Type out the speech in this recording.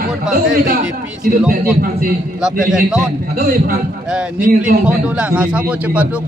Vote abangke BJP si longpon. Lapen non nipli pho dolang, asabo chepaduk.